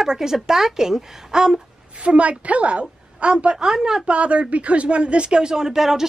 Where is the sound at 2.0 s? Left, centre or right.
Right; by 4.0 s centre.